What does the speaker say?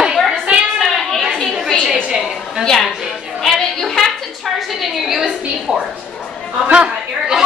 It works up to 18 feet. Yeah. And you have to charge it in your USB port. Oh my God, Eric.